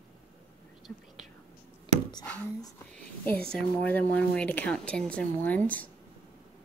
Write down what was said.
Here's a picture. It says, is there more than one way to count tens and ones?